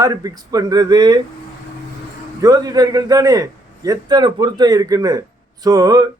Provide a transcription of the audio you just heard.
யார் ஃபிக்ஸ் பண்ணுறது? ஜோதிடர்கள் தானே. எத்தனை பொருத்தம் இருக்குன்னு. ஸோ